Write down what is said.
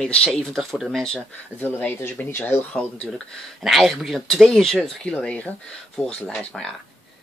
Meter voor de mensen het willen weten. Dus ik ben niet zo heel groot natuurlijk. En eigenlijk moet je dan 72 kilo wegen, volgens de lijst. Maar ja.